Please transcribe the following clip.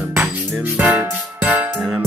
I'm getting them ribs. And I'm